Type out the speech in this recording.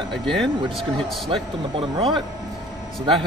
Again, we're just going to hit select on the bottom right. So that